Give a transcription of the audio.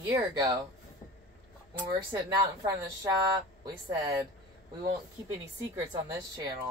A year ago, when we were sitting out in front of the shop, we said we won't keep any secrets on this channel.